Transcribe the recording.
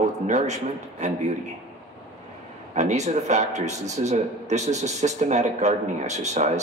Both nourishment and beauty. And these are the factors. This is a systematic gardening exercise.